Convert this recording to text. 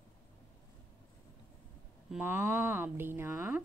மா அப்படின்னா.